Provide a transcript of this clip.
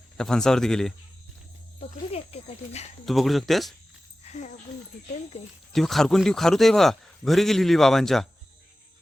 त्या फणसावरती गेली. पकडू का एकट्या काठीला? तू पकडू शकतेस? आपण भेटेल काय? ती खारकून, ती खारूत आहे बघा, घरी गेलेली बाबांच्या.